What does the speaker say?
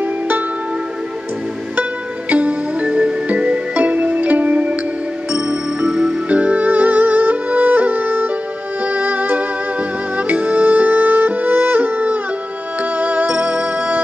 (no speech)